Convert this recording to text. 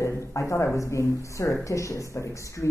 I thought I was being surreptitious, but extreme.